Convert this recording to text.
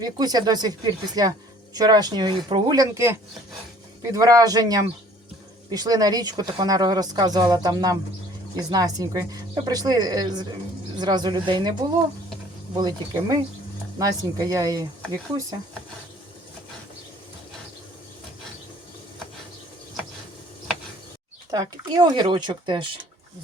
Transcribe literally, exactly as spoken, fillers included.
Вікуся до сих пір після вчорашньої прогулянки під враженням. Пішли на річку, так вона розказувала там нам із Настінькою. Ми прийшли, зразу людей не було, були тільки ми, Настінька, я і Вікуся. Так, і огірочок теж.